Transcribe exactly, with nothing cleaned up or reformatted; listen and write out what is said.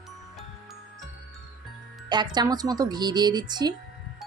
এক চামচ মতো ঘি দিয়ে দিচ্ছি।